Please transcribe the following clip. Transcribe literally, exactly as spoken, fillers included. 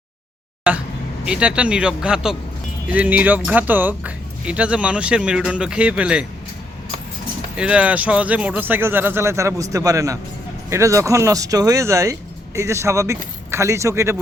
এটা একটা নীরব ঘাতক। এই যে নীরব ঘাতক, এটা যে মানুষের মেরুদণ্ড খেয়ে ফেলে, এটা সহজে মোটরসাইকেল যারা চালায় তারা বুঝতে পারে না। এটা যখন নষ্ট হয়ে যায়, এই যে স্বাভাবিক খালি চোখে এটা।